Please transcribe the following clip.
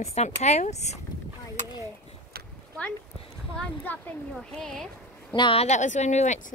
Stumptails? Oh yeah. One climbs up in your hair. Nah, that was when we went to